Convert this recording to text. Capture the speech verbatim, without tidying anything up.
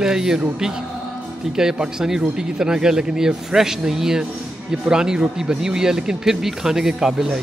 है ये रोटी, ठीक है, ये पाकिस्तानी रोटी की तरह का है, लेकिन ये फ्रेश नहीं है, ये पुरानी रोटी बनी हुई है, लेकिन फिर भी खाने के काबिल है।